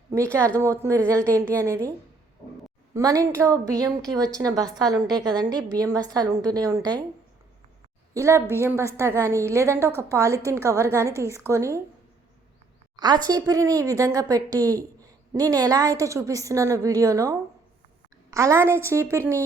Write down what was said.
మీకే అర్థమవుతుంది రిజల్ట్ ఏంటి అనేది. మన ఇంట్లో బియ్యంకి వచ్చిన బస్తాలు ఉంటాయి కదండి, బియ్యం బస్తాలు ఉంటూనే ఉంటాయి. ఇలా బియ్యం బస్తా కానీ లేదంటే ఒక పాలిథిన్ కవర్ కానీ తీసుకొని ఆ చీపిరిని ఈ విధంగా పెట్టి నేను ఎలా అయితే చూపిస్తున్నానో వీడియోలో అలానే చీపిరిని.